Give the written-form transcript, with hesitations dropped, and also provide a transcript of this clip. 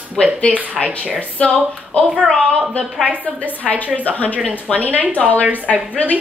with this high chair. So overall, the price of this high chair is $129. I really